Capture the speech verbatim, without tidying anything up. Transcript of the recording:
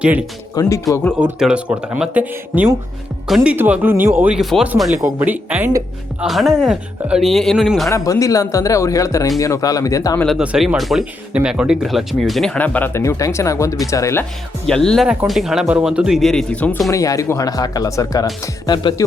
ಕೇಳಿ, ಖಂಡಿತವಾಗ್ಲೂ ಅವ್ರು ತಿಳಿಸ್ಕೊಡ್ತಾರೆ. ಮತ್ತು ನೀವು ಖಂಡಿತವಾಗ್ಲೂ ನೀವು ಅವರಿಗೆ ಫೋರ್ಸ್ ಮಾಡ್ಲಿಕ್ಕೆ ಹೋಗ್ಬೇಡಿ. ಆ್ಯಂಡ್ ಹಣ ಏನು ನಿಮ್ಗೆ ಹಣ ಬಂದಿಲ್ಲ ಅಂತಂದರೆ ಅವ್ರು ಹೇಳ್ತಾರೆ ನಿಮ್ದು ಏನೋ ಪ್ರಾಬ್ಲಮ್ ಇದೆ ಅಂತ. ಆಮೇಲೆ ಅದನ್ನ ಸರಿ ಮಾಡ್ಕೊಳ್ಳಿ, ನಿಮ್ಮ ಅಕೌಂಟಿಗೆ ಗೃಹಲಕ್ಷ್ಮಿ ಯೋಜನೆ ಹಣ ಬರುತ್ತೆ. ನೀವು ಟೆನ್ಷನ್ ಆಗುವಂಥ ವಿಚಾರ ಇಲ್ಲ. ಎಲ್ಲರ ಅಕೌಂಟಿಗೆ ಹಣ ಬರುವಂಥದ್ದು ಇದೇ ರೀತಿ. ಸುಮ್ಮ ಸುಮ್ಮನೆ ಯಾರಿಗೂ ಹಣ ಹಾಕಲ್ಲ ಸರ್ಕಾರ. ನಾನು ಪ್ರತಿಯೊಬ್ಬ.